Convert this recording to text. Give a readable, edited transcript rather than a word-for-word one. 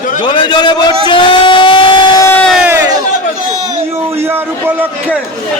জোরে জোরে পড়ছে। নিউ ইয়ার উপলক্ষে।